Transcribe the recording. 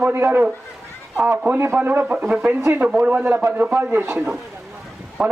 మోదీ గారు ఆ కూలీ పనులు కూడా పెంచిండు, 310 రూపాయలు చేసిండు.